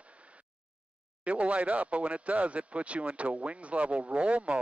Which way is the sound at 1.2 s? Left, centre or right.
Right.